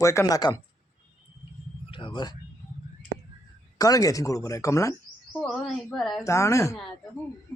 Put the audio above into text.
ઓય નાકામ બરાબર. કણ ગેથી ખોળું ભરાય કમલાન? ખોળો નહીં ભરાય. તાણ? ના તો હું.